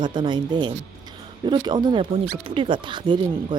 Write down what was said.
갔던 아이인데 이렇게 어느 날 보니까 뿌리가 딱 내린 거예요.